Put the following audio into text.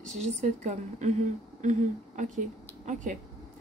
J'ai juste fait comme, ok.